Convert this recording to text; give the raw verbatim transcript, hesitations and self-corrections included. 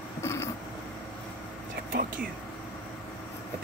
It's like, fuck you.